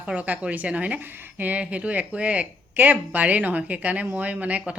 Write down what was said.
সৰকা কৰিছে নহয়নে? সেইটো একোৱে একেবাৰেই নহয়। সেইকাৰণে মই মানে কথা।